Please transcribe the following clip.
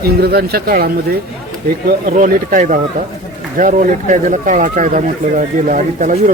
इंग्रजांच्या काळामध्ये एक रॉलेट कायदा होता, ज्या रॉलेट कायद्याला काळा कायदा म्हटलं गेला आणि त्याला विरोध.